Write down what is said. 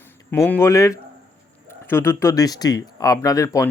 মঙ্গলের চতুর্থ দৃষ্টি আপনাদের।